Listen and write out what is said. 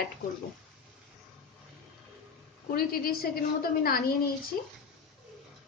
Add করব। 20-30 second মতো আমি নাড়িয়ে নিয়েছি।